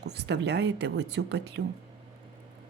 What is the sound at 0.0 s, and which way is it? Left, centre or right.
Speech, right.